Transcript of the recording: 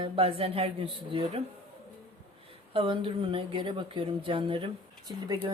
Bazen her gün suluyorum. Havanın durumuna göre bakıyorum canlarım. Çilli.